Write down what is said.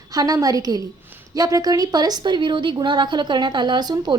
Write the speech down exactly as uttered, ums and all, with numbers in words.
हाणामारी केली. या प्रकरणी परस्पर विरोधी गुन्हा दाखल करण्यात आला असून.